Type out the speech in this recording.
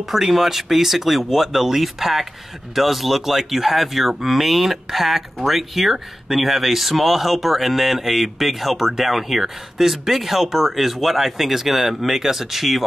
Pretty much basically what the LeafPak does look like. You have your main pack right here, then you have a small helper and then a big helper down here. This big helper is what I think is gonna make us achieve